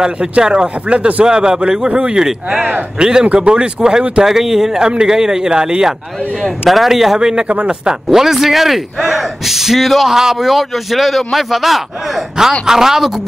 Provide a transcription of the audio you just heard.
Xijaar oo xafladda soo abaabulay wuxuu yidhi ciidanka booliisku waxay u taagan yihiin amniga inay ilaaliyaan, dharaar iyo habeenna kama nastaan. Walisingari shiido haabayo joshileedo may fadaa han araada.